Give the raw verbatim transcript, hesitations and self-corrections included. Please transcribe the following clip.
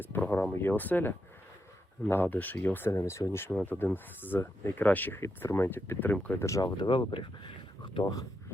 Програму ЄОселя. Нагадую, що ЄОселя на сьогоднішній момент один з найкращих інструментів підтримки держави девелоперів. Хто